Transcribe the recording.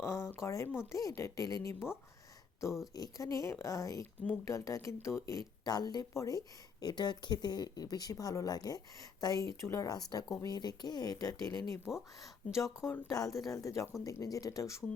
কড়াইয়ের মধ্যে এটা টেলে নিব। তো এখানে এই মুগ ডালটা কিন্তু এই টাললে পরে এটা খেতে বেশি ভালো লাগে, তাই চুলার আঁচটা কমিয়ে রেখে এটা টেলে নিব। যখন টালতে টালতে যখন দেখবেন যে এটা সুন্দর।